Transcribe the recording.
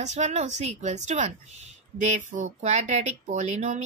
1 c equals to 1. Therefore, quadratic polynomial.